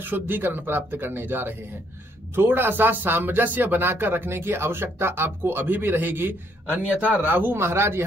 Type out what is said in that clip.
शुद्धिकरण प्राप्त करने जा रहे हैं। थोड़ा सा सामंजस्य बनाकर रखने की आवश्यकता आपको अभी भी रहेगी, अन्यथा राहु महाराज।